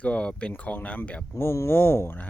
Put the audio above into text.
ก็เป็นคลองน้ำแบบโง่ๆนะ